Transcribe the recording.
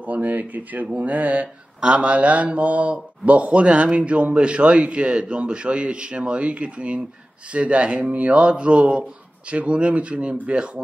کنه که چگونه عملاً ما با خود همین جنبش‌هایی اجتماعی که تو این سه دهه میاد رو چگونه می‌تونیم بخونیم.